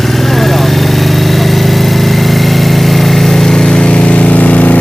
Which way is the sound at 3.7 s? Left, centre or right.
Left.